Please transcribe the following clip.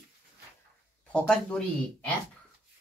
Focus दूरी F।